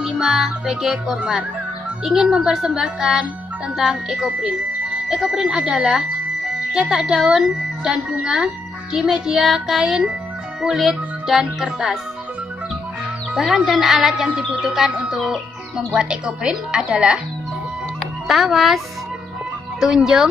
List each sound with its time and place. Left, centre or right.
0.0 s music: centre
0.8 s a child's voice: centre
2.0 s speech: centre
4.4 s speech: centre
13.7 s speech: centre
18.2 s a child's voice: centre
19.8 s speech: centre